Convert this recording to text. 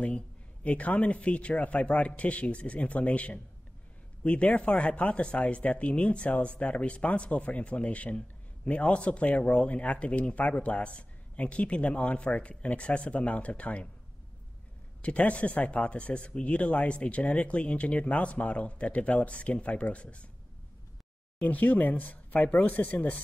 A common feature of fibrotic tissues is inflammation. We therefore hypothesized that the immune cells that are responsible for inflammation may also play a role in activating fibroblasts and keeping them on for an excessive amount of time. To test this hypothesis, we utilized a genetically engineered mouse model that develops skin fibrosis. In humans, fibrosis in the